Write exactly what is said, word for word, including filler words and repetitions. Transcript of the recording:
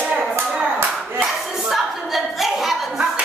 This is something that they haven't seen.